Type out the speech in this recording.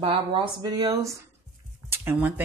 Bob Ross videos. And one thing